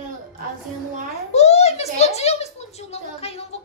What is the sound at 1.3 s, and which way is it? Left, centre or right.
A child's voice, left.